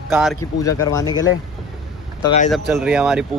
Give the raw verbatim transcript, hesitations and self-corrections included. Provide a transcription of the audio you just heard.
Car की पूजा करवाने के लिए। तो गाइस अब चल रही है हमारी पूजा।